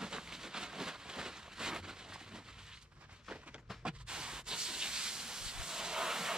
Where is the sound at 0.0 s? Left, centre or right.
Centre.